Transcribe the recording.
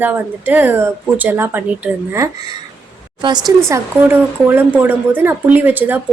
தான் வந்துட்டு பூஜைலாம் பண்ணிகிட்டு இருந்தேன். ஃபஸ்ட்டு இந்த சக்கோட கோலம் போடும்போது நான் புள்ளி வச்சு தான்.